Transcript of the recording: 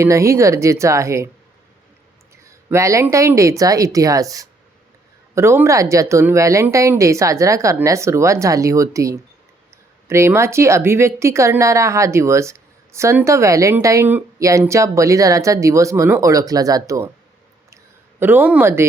घेणंही गरजेचं आहे. व्हॅलेंटाईन डेचा इतिहास. रोम राज्यातून व्हॅलेंटाईन डे साजरा करण्यास सुरुवात झाली होती. प्रेमाची अभिव्यक्ती करणारा हा दिवस संत व्हॅलेंटाईन यांच्या बलिदानाचा दिवस म्हणून ओळखला जातो. रोममध्ये.